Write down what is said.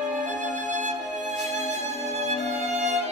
(no speech)